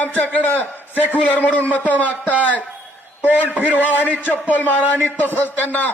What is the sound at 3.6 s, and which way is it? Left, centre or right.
A man's voice, left.